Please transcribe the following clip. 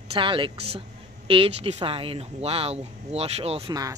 Talix Age Defying Wow Wash Off Mask.